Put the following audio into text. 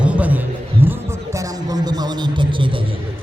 9 இரும்பு கரம் கொண்டு மௌனிக்கச் செய்தது.